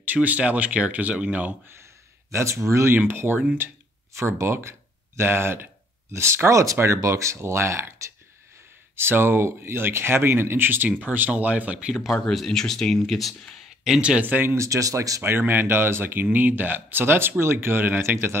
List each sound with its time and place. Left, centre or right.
0.0 s speech: right
2.3 s speech: right
3.0 s speech: right
4.4 s speech: right
8.9 s speech: right
11.9 s speech: centre
12.3 s speech: centre
14.2 s speech: right
14.6 s speech: right
15.2 s speech: right